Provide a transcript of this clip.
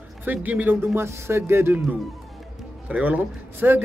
ፍግም ኢሎም ድማ ሰገድሉ። ትርእይዎ ኣለኹም።